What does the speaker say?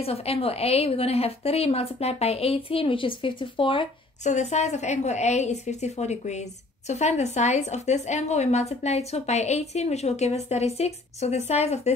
Of angle A, we're going to have 3 multiplied by 18, which is 54. So the size of angle A is 54 degrees. To find the size of this angle, we multiply 2 by 18, which will give us 36. So the size of this